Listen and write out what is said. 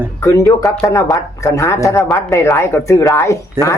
ขึ้นอยู่กับธนบัตร คันหาธนบัตรได้หลายก็ซื้อหลาย หา